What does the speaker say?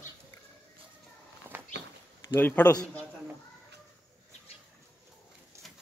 لو جی، پھڑو۔